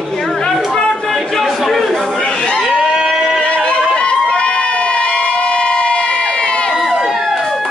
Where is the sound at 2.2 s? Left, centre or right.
Left.